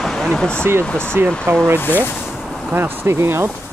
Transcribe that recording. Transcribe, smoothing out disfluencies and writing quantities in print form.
And you can see the CN Tower right there, kind of sneaking out.